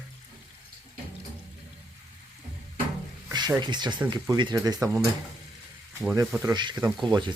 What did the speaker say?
Ще якісь частинки повітря десь там вони потрошечки там колотять.